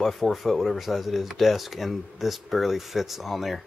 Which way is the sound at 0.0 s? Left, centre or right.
Centre.